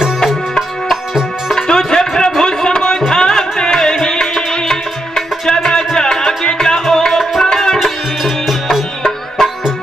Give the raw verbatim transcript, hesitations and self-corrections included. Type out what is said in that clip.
तुझे प्रभु समझाते ही जरा जाग जाओ प्राणी।